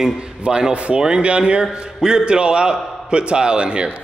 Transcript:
Vinyl flooring down here. We ripped it all out, put tile in here.